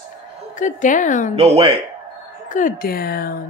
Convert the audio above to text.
Good down. No way. Good down.